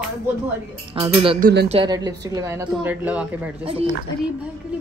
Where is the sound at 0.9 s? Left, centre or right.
Centre.